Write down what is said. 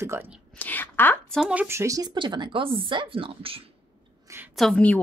tygodni. A co może przyjść niespodziewanego z zewnątrz? Co w miłości?